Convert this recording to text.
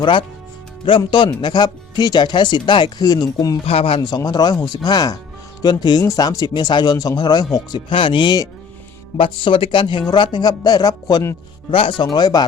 รัฐ เริ่มต้นนะครับที่จะใช้สิทธิ์ได้คือ 1 กุมภาพันธ์ 2565 จนถึง 30 เมษายน 2565 นี้ บัตรสวัสดิการแห่งรัฐนะครับได้รับคนละ 200 บาท